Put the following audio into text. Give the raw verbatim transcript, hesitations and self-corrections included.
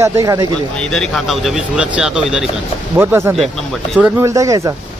आते हैं खाने के लिए? मैं इधर ही खाता हूँ, जब भी सूरत से आता हूँ, इधर ही खाता हूँ। बहुत पसंद है। एक नंबर टेस्ट। सूरत में मिलता है क्या ऐसा?